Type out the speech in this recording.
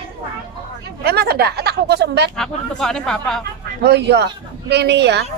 Emang ndak? Tak kukus emben. Aku ditukokne bapak. Oh iya, kene ya.